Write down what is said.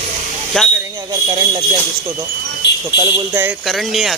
क्या करेंगे अगर करंट लग गया किसको तो? तो कल बोलता है करंट नहीं आता।